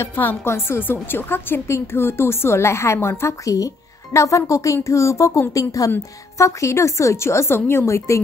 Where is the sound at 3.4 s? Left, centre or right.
Left.